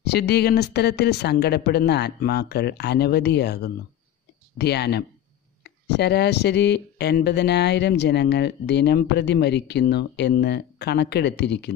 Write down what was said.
ശുദ്ധീകരണ സ്ഥലത്തിൽ സങ്കടപ്പെടുന്ന ആത്മാക്കൾ അനവധിയാകുന്നു. ധ്യാനം. ശരാശരി 80,000 ജനങ്ങൾ ദിനം പ്രതി മരിക്കുന്നു എന്ന് കണക്കെടുത്തിരിക്കുന്നു.